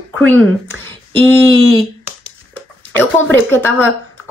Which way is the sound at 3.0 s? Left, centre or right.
Centre.